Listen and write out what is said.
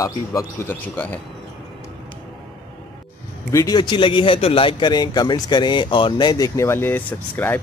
काफ़ी वक्त गुजर चुका है। वीडियो अच्छी लगी है तो लाइक करें, कमेंट्स करें और नए देखने वाले सब्सक्राइब।